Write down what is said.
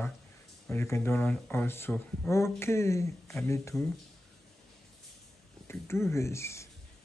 Or you can download also. Okay, I need to do this.